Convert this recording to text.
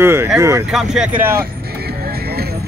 Everyone come check it out.